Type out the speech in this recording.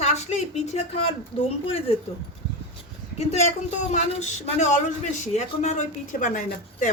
আসলেই পিঠে খাওয়ার দম পড়ে যেত, কিন্তু এখন তো মানুষ মানে অলস বেশি, এখন আর ওই পিঠে বানায় না।